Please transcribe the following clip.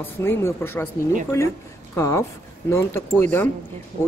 Мы его в прошлый раз не нюхали. Каф, но он такой, да,